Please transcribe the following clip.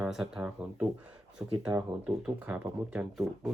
Sadā hontu sukhitā hontu dukkhā pamuccantu.